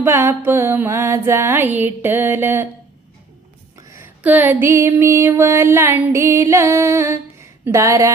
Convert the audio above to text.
बाप माझा इटल. कधी मी वलांडील दारा.